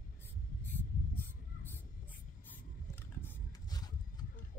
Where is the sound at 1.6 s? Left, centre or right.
Centre.